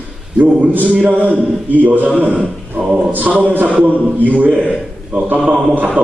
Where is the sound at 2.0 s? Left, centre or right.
Right.